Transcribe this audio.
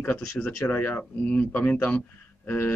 to się zaciera. Ja pamiętam.